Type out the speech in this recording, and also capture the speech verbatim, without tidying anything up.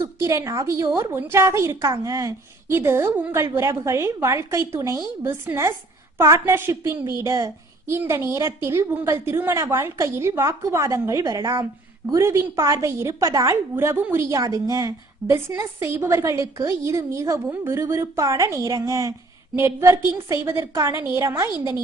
சுக்கிரன் ஆகியோர் ஒன்றாக இருக்காங்க. இது உங்கள் உறவுகள், வாழ்க்கை துணை, பிசினஸ் பார்ட்னர்ஷிப்பின் வீடு. இந்த நேரத்தில் உங்கள் திருமண வாழ்க்கையில் வாக்குவாதங்கள் வரலாம். குருவின் பார்வை இருப்பதால் உறவு முறியாதுங்க. பிசினஸ் செய்பவர்களுக்கு இது மிகவும் விறுவிறுப்பான நேரங்க. நெட்வொர்க்கிங் செய்வதற்கான நேரமா இந்த.